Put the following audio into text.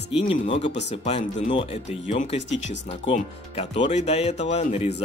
И немного посыпаем дно этой емкости чесноком, который до этого нарезали.